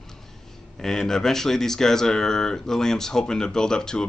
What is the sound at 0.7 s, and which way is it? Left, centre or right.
Speech, centre.